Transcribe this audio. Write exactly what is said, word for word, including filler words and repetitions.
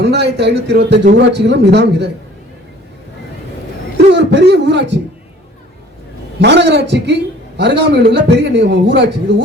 பன்னெண்டாயிரத்தி ஐநூத்தி இருபத்தஞ்சு ஊராட்சிகளும் இதான் இதை. இது ஒரு பெரிய ஊராட்சி, மாநகராட்சிக்கு அருகாமையில் உள்ள பெரிய ஊராட்சி இது.